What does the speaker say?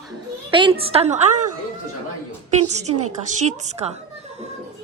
Paint したの。あ。ペイントじゃないよ。 Paint してないか。 Sheets か。